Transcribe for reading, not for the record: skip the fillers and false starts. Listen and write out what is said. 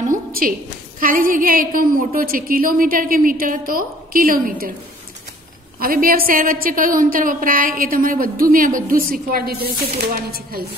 છે. ખાલી જગ્યા એકમ મોટો છે, કિલોમીટર કે મીટર? તો કિલોમીટર. હવે બે શહેર વચ્ચે કયું અંતર વપરાય એ તમારે બધું મેં આ બધું જ શીખવાડી દીધું છે, પૂરવાની છે ખાલી.